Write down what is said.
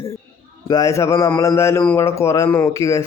Guys. അപ്പോൾ നമ്മളെന്തായാലും ഇവിടെ കുറേ നോക്കി ഗായ്സ്.